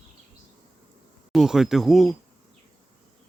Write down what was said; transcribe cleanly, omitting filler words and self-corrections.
Слухайте гул.